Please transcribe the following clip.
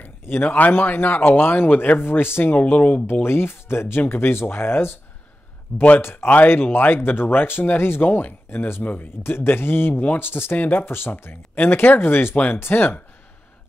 You know, I might not align with every single little belief that Jim Caviezel has, but I like the direction that he's going in this movie, that he wants to stand up for something. And the character that he's playing, Tim,